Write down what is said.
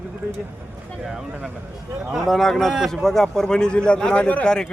कुठे इथे? औंढा नागनाथ. पशी बघा, परभणी जिल्ह्यातून आले कार्यकर्ते.